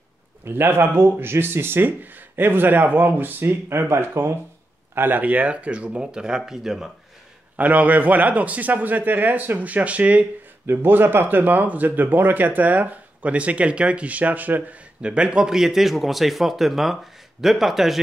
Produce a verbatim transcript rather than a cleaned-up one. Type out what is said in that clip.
Lavabo juste ici. Et vous allez avoir aussi un balcon à l'arrière que je vous montre rapidement. Alors euh, voilà, donc si ça vous intéresse, vous cherchez de beaux appartements, vous êtes de bons locataires, vous connaissez quelqu'un qui cherche une belle propriété, je vous conseille fortement de partager.